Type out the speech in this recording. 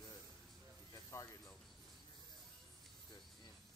Good. Get that target low. Good. In.